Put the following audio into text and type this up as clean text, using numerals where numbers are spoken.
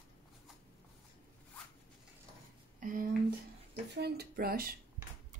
And different brush.